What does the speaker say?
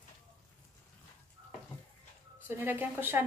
So, nilagyan ko siya.